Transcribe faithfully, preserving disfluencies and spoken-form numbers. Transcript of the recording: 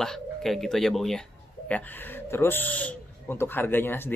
Lah, kayak gitu aja baunya ya. Terus untuk harganya sendiri.